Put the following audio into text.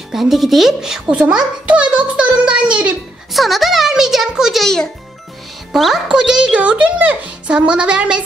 Ben de gidip o zaman toy boxlarımdan yerim. Sana da vermeyeceğim kocayı. Bak kocayı gördün mü? Sen bana vermesen.